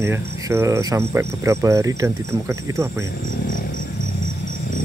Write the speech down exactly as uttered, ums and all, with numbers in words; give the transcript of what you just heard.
Ya, sampai beberapa hari dan ditemukan itu apa ya?